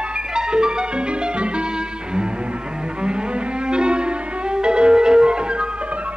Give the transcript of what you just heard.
(no speech)